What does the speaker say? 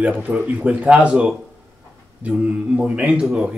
Proprio in quel caso di un movimento che